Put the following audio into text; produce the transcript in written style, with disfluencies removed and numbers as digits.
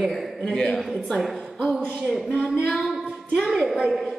And I think it's like, oh shit, man, now, damn it, like,